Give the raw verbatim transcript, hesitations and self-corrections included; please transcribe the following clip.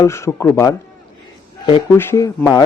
শুক্রবার একুশে মার্চ।